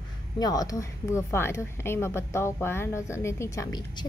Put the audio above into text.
Nhỏ thôi, vừa phải thôi. Anh mà bật to quá nó dẫn đến tình trạng bị chết.